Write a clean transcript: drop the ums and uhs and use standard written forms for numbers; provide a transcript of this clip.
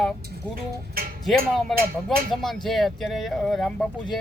ગુરુ જેમ અમારા ભગવાન સમાન છે, અત્યારે રામબાપુ છે.